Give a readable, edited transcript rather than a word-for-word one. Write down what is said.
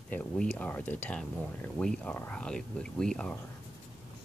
That we are the Time Warner, we are Hollywood, we are.